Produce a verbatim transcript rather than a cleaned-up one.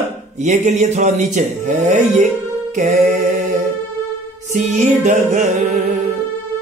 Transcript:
ये के लिए थोड़ा नीचे है, ये कै सी डगर।